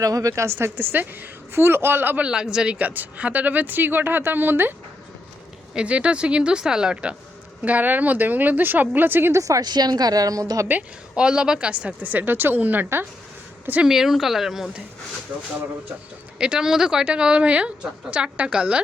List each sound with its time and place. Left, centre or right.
0.0 s a woman's voice: right
2.2 s a woman's voice: centre; by 4.7 s right
5.7 s a woman's voice: centre
9.4 s a woman's voice: right
10.7 s a woman's voice: centre
13.8 s speech: centre
16.4 s a woman's voice: centre